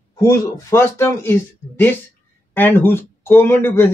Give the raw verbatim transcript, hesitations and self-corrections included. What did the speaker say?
whose first term is this and whose common difference.